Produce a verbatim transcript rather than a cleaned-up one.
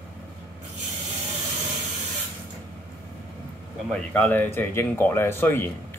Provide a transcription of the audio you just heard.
咁啊，而家咧即係英國咧，雖然